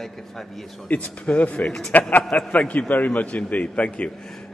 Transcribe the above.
Like a 5 years old. It's perfect. Thank you very much indeed. Thank you.